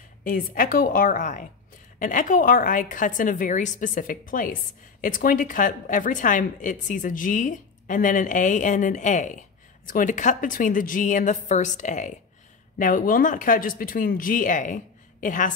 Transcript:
Is EcoRI. And EcoRI cuts in a very specific place. It's going to cut every time it sees a G and then an A and an A. It's going to cut between the G and the first A. Now it will not cut just between GA. It has